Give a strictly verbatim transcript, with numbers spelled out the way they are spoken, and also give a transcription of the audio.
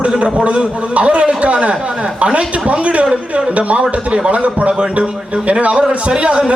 பொழுது அவர்களுக்கான அனைத்து பங்கீடுகளும் இந்த மாவட்டத்திலே வழங்கப்பட வேண்டும். எனவே அவர்கள் சரியாக.